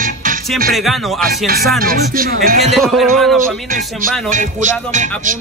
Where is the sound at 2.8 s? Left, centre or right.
Centre.